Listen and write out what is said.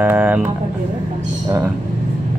Apa dia?